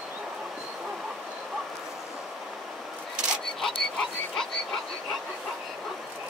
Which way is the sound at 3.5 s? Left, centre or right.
Centre.